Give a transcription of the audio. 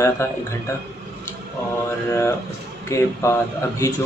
था 1 घंटा, और उसके बाद अभी जो।